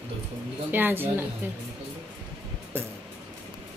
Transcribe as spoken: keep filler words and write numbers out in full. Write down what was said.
ᱯᱮᱸᱭᱟᱡᱽ ᱦᱮᱱᱟᱜ ᱯᱮ।